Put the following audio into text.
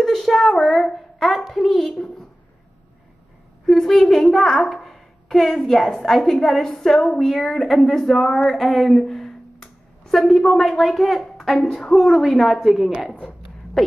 The shower at Puneet, who's waving back, because yes, I think that is so weird and bizarre, and some people might like it. I'm totally not digging it. But